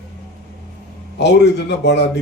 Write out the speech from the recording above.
ಅವರು ಇದನ್ನ ಬಹಳ.